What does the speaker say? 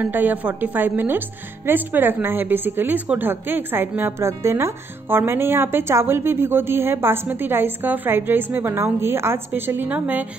घंटा या 45 minutes rest पे रखना है। बेसिकली इसको ढक के एक साइड में आप रख देना। और मैंने यहाँ पे चावल भी भिगो दी है, बासमती राइस का फ्राइड राइस में बनाऊंगी आज। स्पेशली ना मैं